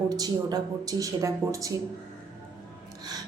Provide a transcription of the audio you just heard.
করছি, ওটা করছি, সেটা করছি।